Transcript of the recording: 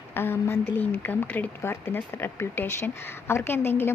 Monthly income, credit worthiness, reputation. അവർക്ക് എന്തെങ്കിലും.